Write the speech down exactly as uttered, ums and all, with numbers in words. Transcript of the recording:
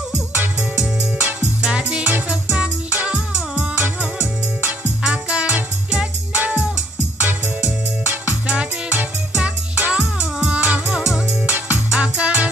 Satisfaction. I can't get no satisfaction. I can't.